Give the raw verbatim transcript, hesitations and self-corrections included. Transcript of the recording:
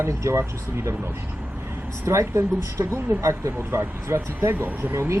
Działaczy Solidarności. Strajk ten był szczególnym aktem odwagi z racji tego, że miał miejsce.